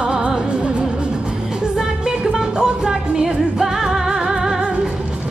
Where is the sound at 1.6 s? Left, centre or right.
Right.